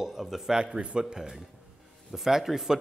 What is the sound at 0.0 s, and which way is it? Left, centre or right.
Speech, centre.